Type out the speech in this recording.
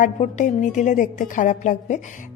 কার্ডবোর্ডটা এমনি দিলে দেখতে খারাপ লাগবে।